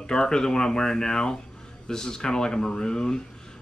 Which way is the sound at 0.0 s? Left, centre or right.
Left.